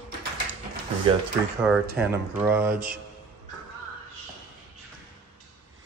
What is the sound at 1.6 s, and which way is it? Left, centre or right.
Speech, centre.